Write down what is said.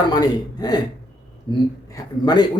মানে, হ্যাঁ, মানে।